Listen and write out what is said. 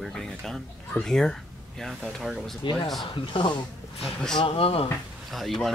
We were getting a gun. From here? Yeah, I thought Target was a place. Yeah, no. You want